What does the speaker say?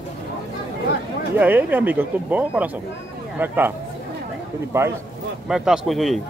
E aí, minha amiga, tudo bom, coração? Como é que tá? Tudo em paz? Como é que tá as coisas aí?